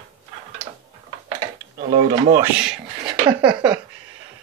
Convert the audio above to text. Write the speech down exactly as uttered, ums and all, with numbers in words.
A load of mush.